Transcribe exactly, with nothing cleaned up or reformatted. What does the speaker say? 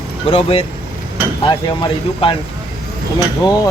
બરોબર? આ છે અમારી દુકાન, તમે જો.